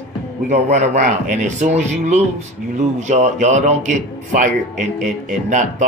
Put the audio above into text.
We gonna run around. And as soon as you lose, you lose. Y'all don't get fired and not thought.